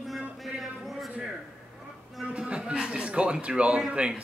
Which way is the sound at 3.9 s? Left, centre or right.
Centre.